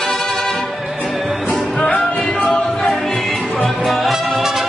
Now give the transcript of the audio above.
Caminos de Michoacán.